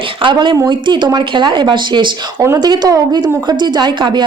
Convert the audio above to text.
আর বলে, মৈত্রী, তোমার খেলা এবার শেষ। অন্যদিকে তো অগ্নিত মুখার্জি যায় কাবিয়া।